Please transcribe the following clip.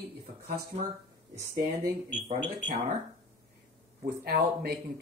If a customer is standing in front of the counter without making